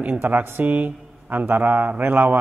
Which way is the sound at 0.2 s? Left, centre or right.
Right.